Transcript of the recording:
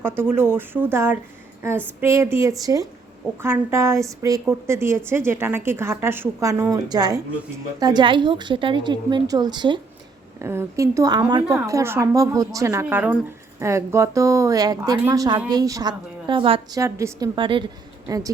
কতগুলো ওষুধ আর স্প্রে দিয়েছে, ওখানটা স্প্রে করতে দিয়েছে, যেটা নাকি ঘাটা শুকানো যায়। তা যাই হোক, সেটারই ট্রিটমেন্ট চলছে, কিন্তু আমার পক্ষে আর সম্ভব হচ্ছে না, কারণ গত 1-1.5 মাস আগেই 7টা বাচ্চার ডিস্টেম্পারের।